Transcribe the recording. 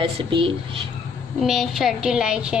Recipe. Make sure to like, share.